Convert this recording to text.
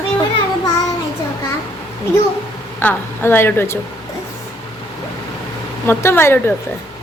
ഇവിടെ ഭാഗം കഴിച്ചു നോക്കാം. അയ്യോ. ആ, അത് വായിലോട്ട് വെച്ചു. മൊത്തം വായിലോട്ട് വെക്ക്.